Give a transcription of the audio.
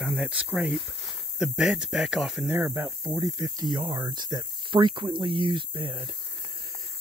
On that scrape, the bed's back off in there about 40, 50 yards, that frequently used bed.